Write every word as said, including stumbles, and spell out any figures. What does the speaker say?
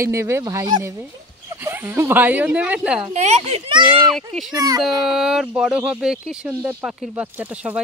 নেবে ভাই নেবে, ভাইও নেবে না। এ কি সুন্দর বড় হবে, কি সুন্দর পাখির বাচ্চাটা সবাই।